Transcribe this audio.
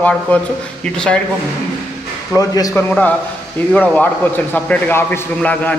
వాడుకోవచ్చు. ఇటు side close చేసుకొని కూడా ఇది కూడా వాడుకోవచ్చు అండి. సపరేట్గా ఆఫీస్ రూమ్ లాగా.